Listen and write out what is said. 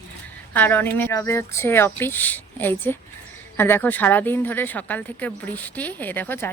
আর অনিমের হবে হচ্ছে অফিস, এই যে। আর দেখো সারাদিন ধরে সকাল থেকে বৃষ্টি, এই দেখো।